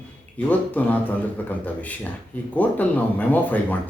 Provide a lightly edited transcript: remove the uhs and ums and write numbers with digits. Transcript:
ಇವತ್ತು ನಾನು ತಂದಿರ್ತಕ್ಕಂಥ ವಿಷಯ, ಈ ಕೋರ್ಟಲ್ಲಿ ನಾವು ಮೆಮೊ ಫೈಲ್ ಮಾಡ್ತೀವಿ.